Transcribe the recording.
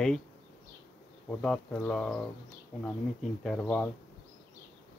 Odată la un anumit interval.